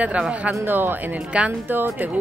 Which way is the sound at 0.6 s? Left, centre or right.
Right.